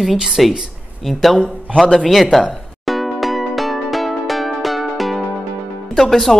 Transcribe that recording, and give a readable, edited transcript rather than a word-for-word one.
26. Então, roda a vinheta! Então, pessoal,